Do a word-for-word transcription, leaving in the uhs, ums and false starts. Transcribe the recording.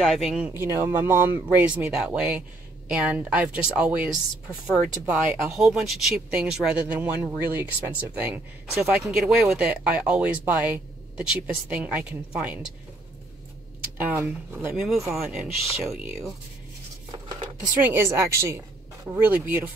Diving, you know, my mom raised me that way, and I've just always preferred to buy a whole bunch of cheap things rather than one really expensive thing. So if I can get away with it, I always buy the cheapest thing I can find. Um, let me move on and show you. This ring is actually really beautiful.